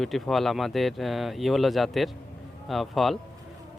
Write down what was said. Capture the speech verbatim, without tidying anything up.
দুটি ফল আমাদের ইয়েলো জাতের ফল।